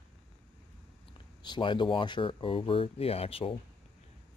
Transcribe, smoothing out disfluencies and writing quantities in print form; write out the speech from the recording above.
Slide the washer over the axle.